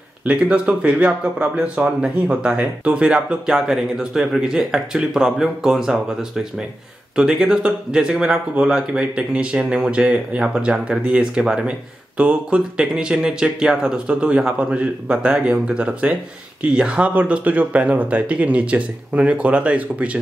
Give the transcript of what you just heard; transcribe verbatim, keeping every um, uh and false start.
लेकिन दोस्तों फिर भी आपका प्रॉब्लम सॉल्व नहीं होता है तो फिर आप लोग क्या करेंगे दोस्तों, या फिर कीजिए एक्चुअली प्रॉब्लम कौन सा होगा दोस्तों इसमें। तो देखिए दोस्तों, जैसे कि मैंने आपको बोला कि भाई टेक्नीशियन ने मुझे यहाँ पर जानकारी दी है इसके बारे में, तो खुद टेक्नीशियन ने चेक किया था दोस्तों। तो यहाँ पर मुझे बताया गया उनकी तरफ से कि यहाँ पर दोस्तों जो पैनल होता है, ठीक है, नीचे से उन्होंने खोला था इसको पीछे।